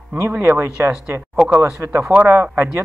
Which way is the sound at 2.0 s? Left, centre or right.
Centre.